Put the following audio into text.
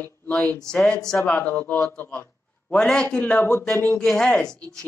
نايل سات 7 درجات غرب، ولكن لابد من جهاز.